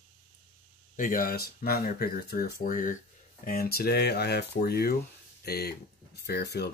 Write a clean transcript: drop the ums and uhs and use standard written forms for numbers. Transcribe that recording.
Hey guys, Mountaineer Picker 304 here, and today I have for you a Fairfield